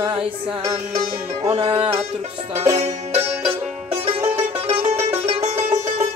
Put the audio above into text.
Aysan ona Turkiston.